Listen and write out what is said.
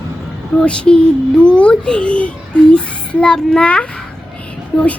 রশিদুল ইসলাম না।